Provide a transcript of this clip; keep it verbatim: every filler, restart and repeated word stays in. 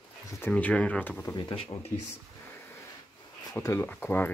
Za tymi drzwiami prawdopodobnie też Otis w hotelu Aquarium.